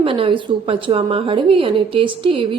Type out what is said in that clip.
બનાવીશું પચવામાં હળવી અને ટેસ્ટી એવી.